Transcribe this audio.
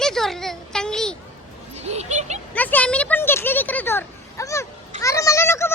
जोर चांगली ना. सॅमीने पण घेतली तिकडे जोर. अरे मला नको.